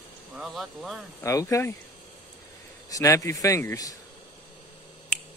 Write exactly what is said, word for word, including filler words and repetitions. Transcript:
Well, I'd like to learn. Okay. Snap your fingers.